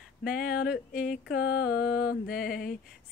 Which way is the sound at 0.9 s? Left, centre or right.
Left.